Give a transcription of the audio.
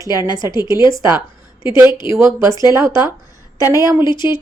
आणण्यासाठी गेली असता तिथे एक युवक बसलेला होता. त्याने या मुलीची.